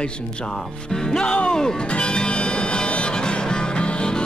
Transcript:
License off. No!